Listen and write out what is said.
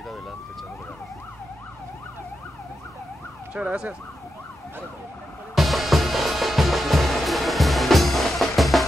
Adelante, echándole ganas. Muchas gracias.